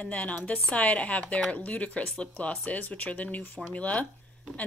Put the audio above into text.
And then on this side, I have their Ludicrous lip glosses, which are the new formula. And